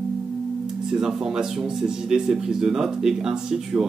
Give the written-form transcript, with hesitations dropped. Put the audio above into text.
ces informations, ces idées, ces prises de notes, et ainsi tu auras